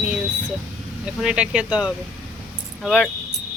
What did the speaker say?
নিয়ে এসছে, এখন এটা খেতে হবে। আবার।